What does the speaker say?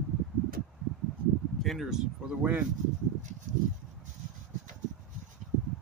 Kinders for the win.